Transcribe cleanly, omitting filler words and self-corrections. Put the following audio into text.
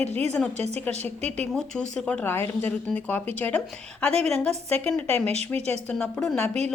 Reason వచ్చేసి ఇక్కడ శక్తి team చూసి కూడా రాయడం జరుగుతుంది, కాపీ చేయడం. అదేవిధంగా సెకండ్ టైం యష్మి చేస్తున్నప్పుడు నబీల్.